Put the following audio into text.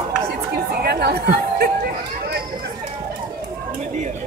Všetkým cigánom.